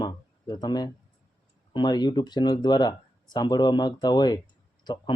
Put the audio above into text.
જો તમે અમારી યુટ્યુબ ચેનલ દ્વારા સાંભળવા માગતા હોય તો.